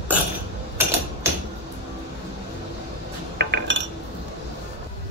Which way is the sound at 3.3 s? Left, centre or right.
Right.